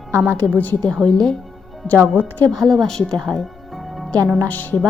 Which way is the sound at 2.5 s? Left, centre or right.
Centre.